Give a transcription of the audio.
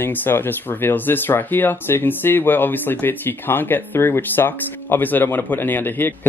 So it just reveals this right here. So you can see where obviously bits you can't get through, which sucks. Obviously I don't want to put any under here because